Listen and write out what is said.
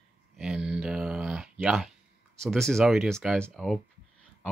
And yeah, so this is how it is, guys. I hope.